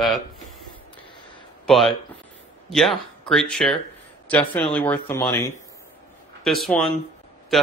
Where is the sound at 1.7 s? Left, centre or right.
Centre.